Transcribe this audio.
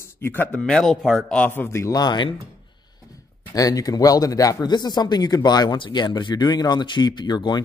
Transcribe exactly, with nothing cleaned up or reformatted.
You cut the metal part off of the line and you can weld an adapter. This is something you can buy once again, but if you're doing it on the cheap, you're going